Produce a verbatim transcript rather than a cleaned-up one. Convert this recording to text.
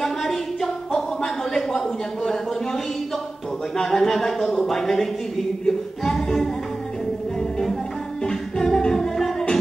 Amarillo, ojo, mano, lengua, uña, corazón y oído. Todo y nada, nada y todo baila en equilibrio. La, la, la, la, la, la, la, la, la, la, la, la, la.